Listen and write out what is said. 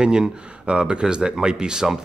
Opinion, because that might be something.